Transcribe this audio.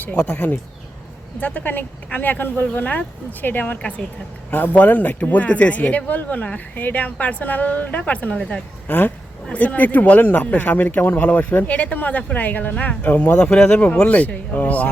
কথাখানি। যতখানি আমি এখন বলবো না, সেটা আমার কাছেই থাক। হ্যাঁ, বলেন না একটু, বলতে চেয়েছিলেন। এটা বলবো না, এটা পার্সোনালটা পার্সোনালে থাক। হ্যাঁ, একটু বলেন না, আপনার স্বামীর কেমন ভালোবাসবেন? এটা তো মজা ফুরাই গেল না। ও, মজা ফুরে যাবে বললেই? অবশ্যই, ও।